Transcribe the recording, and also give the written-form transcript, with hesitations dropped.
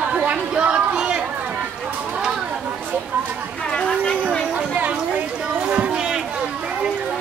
ព្រមយកទៀត។